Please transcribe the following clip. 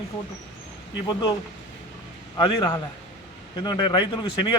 Court ఈ పొద్దు అది రాలే. ఎందుకంటే రైతులకు శనగ.